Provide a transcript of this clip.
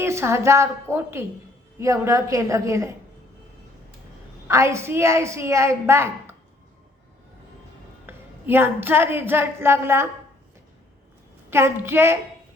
30,000 कोटी एवढं केलं गेलं आहे. ICICI bank यांचा रिझल्ट लागला. त्यांचे.